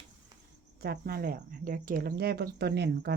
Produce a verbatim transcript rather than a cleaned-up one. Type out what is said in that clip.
จัดมาแล้ว เดี๋ยวเกลำไยเบิ่งตัวเน้นก่อน